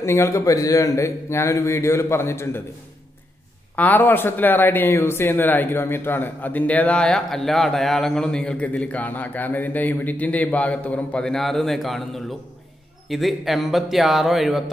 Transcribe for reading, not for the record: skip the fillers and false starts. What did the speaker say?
നിങ്ങൾക്ക് പരിചയമുണ്ട്, ഞാനൊരു വീഡിയോയിൽ പറഞ്ഞിട്ടുണ്ട്. 6 വർഷത്തിലേറായിട്ട് ഞാൻ യൂസ് ചെയ്യുന്ന ഒരു ഹൈഗ്രോമീറ്ററാണ്. അതിൻ്റേതായ എല്ലാ അടയാളങ്ങളും നിങ്ങൾക്ക് ഇതിൽ കാണാം. കാരണം ഇതിൻ്റെ ഹ്യൂമിഡിറ്റിൻ്റെ ഈ ഭാഗത്ത് വെറും 16 കാണുന്നുള്ളൂ. ഇത് 86 76